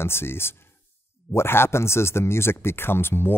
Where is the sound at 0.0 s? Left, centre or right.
Left.